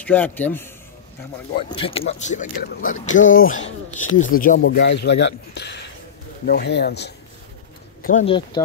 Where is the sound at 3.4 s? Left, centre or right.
Left.